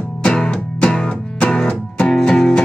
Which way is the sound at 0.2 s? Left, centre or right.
Centre.